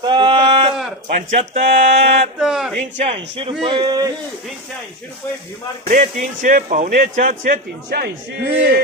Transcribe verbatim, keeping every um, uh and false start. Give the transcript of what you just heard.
पंच्याहत्तर, तीनशे ऐंशी रुपये, तीनशे ऐंशी रुपये भीमार. तीनशे, पावणे चारशे, तीनशे ऐंशी.